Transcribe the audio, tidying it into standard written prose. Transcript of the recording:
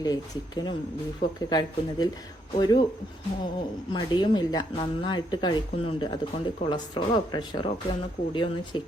ചിക്കനും ബീഫും ഒക്കെ കഴിക്കുന്നതിൽ ഒരു മടിയുമില്ല, നന്നായിട്ട് കഴിക്കുന്നുണ്ട്. അതുകൊണ്ട് കൊളസ്ട്രോളോ പ്രഷറോ ഒക്കെ ഒന്ന് കൂടിയോ ഒന്ന് ചെക്ക്.